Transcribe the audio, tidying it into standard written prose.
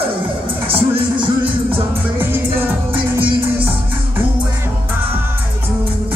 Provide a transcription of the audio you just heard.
Sweet dreams are made of these. Who am I to